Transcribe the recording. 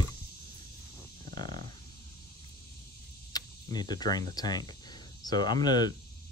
Need to drain the tank. So I'm gonna